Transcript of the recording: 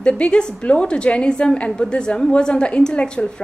The biggest blow to Jainism and Buddhism was on the intellectual front.